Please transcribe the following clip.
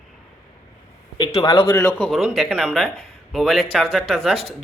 একটু ভালো করে লক্ষ্য করুন, দেখেন আমরা মোবাইলের চার্জারটা জাস্ট।